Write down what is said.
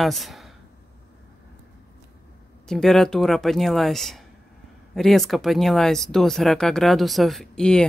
Температура поднялась, резко поднялась до 40 градусов, и